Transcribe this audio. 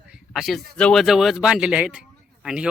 असे जवळजवळच बांधलेले आहेत आणि.